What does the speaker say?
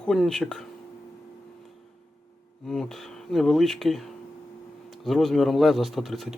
Хонінчик. От, невеличкий, з розміром леза 135.